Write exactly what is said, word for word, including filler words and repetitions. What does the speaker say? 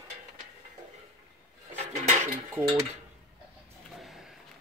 Station code.